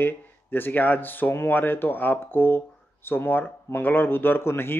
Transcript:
जैसे कि आज सोमवार है तो आपको सोमवार, मंगलवार, बुधवार को नहीं।